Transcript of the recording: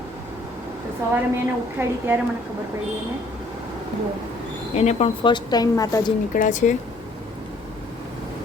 તો સવારે મેં એને ઉઠાડી ત્યારે મને ખબર પડી. એને જો, એને પણ ફર્સ્ટ ટાઈમ માતાજી નીકળ્યા છે.